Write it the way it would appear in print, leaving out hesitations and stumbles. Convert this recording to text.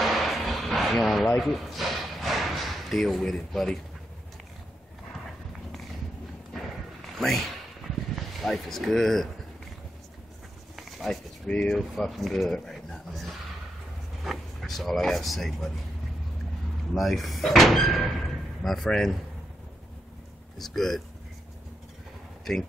If you don't like it, deal with it, buddy. Man, life is good. Life is real fucking good right now, man. That's all I got to say, buddy. Life, my friend, is good. Think.